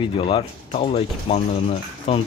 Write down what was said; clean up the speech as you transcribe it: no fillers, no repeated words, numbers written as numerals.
Videolar, tavla ekipmanlarını tanıtım.